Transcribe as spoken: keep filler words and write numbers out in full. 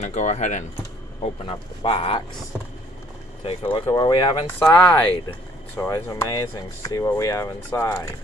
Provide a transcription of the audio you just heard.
I'm gonna go ahead and open up the box. Take a look at what we have inside. It's always amazing to see what we have inside.